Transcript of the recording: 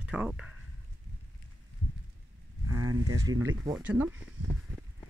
Top. And there's wee Malik watching them.